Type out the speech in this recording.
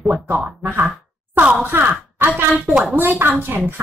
ปวดก่อนนะคะ2ค่ะ อาการปวดเมื่อยตามแขนขา